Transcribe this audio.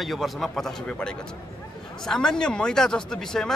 यो वर्षमा 50 रुपियाँ बढेको छ। सामान्य मैदा जस्तो विषयमा।